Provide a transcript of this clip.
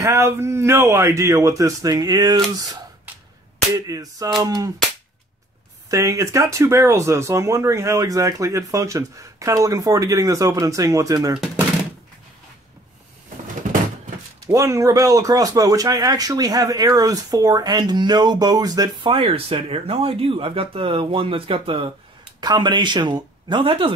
Have no idea what this thing is. It is some thing. It's got two barrels though, so I'm wondering how exactly it functions. Kind of looking forward to getting this open and seeing what's in there. One Rebelle crossbow, which I actually have arrows for and no bows that fire said arrow. No, I do. I've got the one that's got the combination. No, that doesn't.